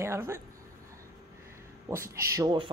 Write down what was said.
Out of it. Wasn't sure if